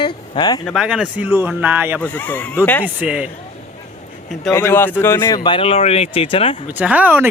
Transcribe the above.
হ্যাঁ, এটা বাগানে ছিল নাই, আপাতত দুধ দিছে। কিন্তু এই যে ওয়াজ করে ভাইরাল হওয়ার ইচ্ছে না? বুঝছে, হ্যাঁ, অনেক।